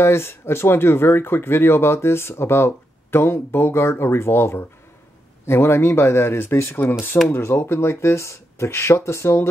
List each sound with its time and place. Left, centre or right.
0.0 s speech: left